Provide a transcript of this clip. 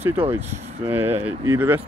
City Ilves.